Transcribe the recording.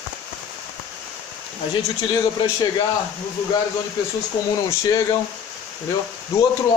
A gente utiliza para chegar nos lugares onde pessoas comuns não chegam, entendeu? Do outro lado.